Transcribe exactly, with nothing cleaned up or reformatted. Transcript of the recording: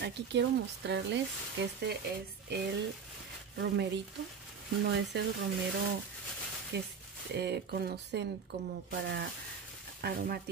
Aquí quiero mostrarles que este es el romerito, no es el romero que eh, conocen como para aromatizar.